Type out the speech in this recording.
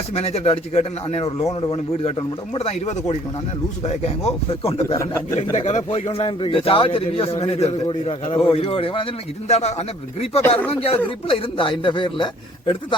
Manager அடிச்சு கேட்டேன், அண்ணன் ஒரு லோனோட வேணும், வீடு கட்டணும். மட்டும் உங்கள்ட்ட தான் 20 கோடி வேணும். அண்ணன் லூசு காயக்காயங்கோ கொண்டு பேரன். இந்த கதை போய்க்கொண்டான் இருக்கு. Chavakachcheri PS manager. 20 கோடி ரூபாய் கதை. ஓ, 20 கோடி இருந்தாடா அண்ணன் கிரிப்பை பாருங்க, இங்கே கிரிப்பில் இருந்தா இந்த பேர்ல எடுத்து.